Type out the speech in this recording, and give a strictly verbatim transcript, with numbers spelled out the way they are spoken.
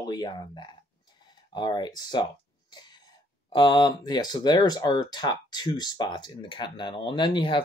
On that. All right, so um, yeah, so there's our top two spots in the Continental. And then you have